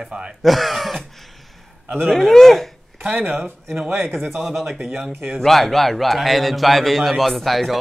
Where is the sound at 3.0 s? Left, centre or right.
Right.